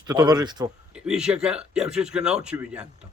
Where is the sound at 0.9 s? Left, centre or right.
Centre.